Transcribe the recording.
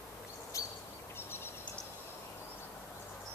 (no speech)